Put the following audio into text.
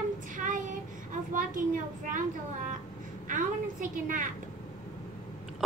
I'm tired of walking around a lot. I want to take a nap.